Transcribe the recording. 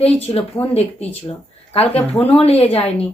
ছিল, ফোন দেখতেই ছিল, কালকে ফোনও নিয়ে যায়নি।